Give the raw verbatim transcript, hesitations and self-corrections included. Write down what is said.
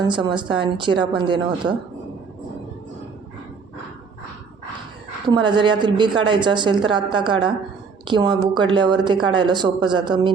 समजतं आणि चिरा पण देणं होतं. तुम्हाला जर यातील बी काढायचं असेल तर आत्ता काढा किंवा उकडल्यावर ते काढायला सोपं जातं. मी.